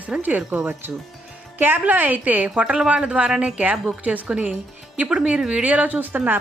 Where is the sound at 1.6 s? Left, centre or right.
Right.